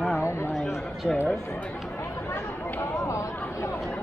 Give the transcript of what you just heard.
Now my chair.